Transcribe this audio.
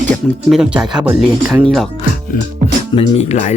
เจ็บมึงไม่ต้องจ่ายค่าบทเรียนครั้งนี้หรอก มันมีอีกหลาย